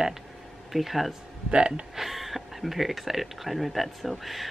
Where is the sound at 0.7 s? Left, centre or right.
Centre.